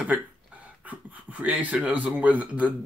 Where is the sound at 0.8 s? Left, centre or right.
Right.